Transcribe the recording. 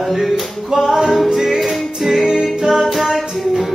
ลืมความจริงที่เธอเคยทิ้ง